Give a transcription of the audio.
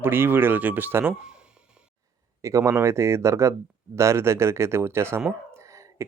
ఇప్పుడు ఈ వీడియోలో చూపిస్తాను. ఇక మనమైతే దర్గా దారి దగ్గరికి అయితే వచ్చేసాము.